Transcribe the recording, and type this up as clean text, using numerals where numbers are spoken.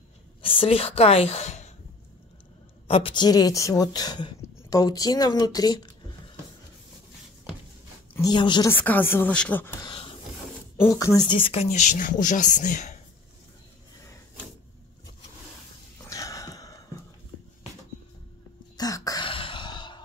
Слегка их обтереть. Вот паутина внутри. Я уже рассказывала, что окна здесь, конечно, ужасные. Так.